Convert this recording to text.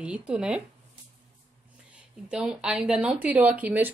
Né? Então, ainda não tirou aqui meus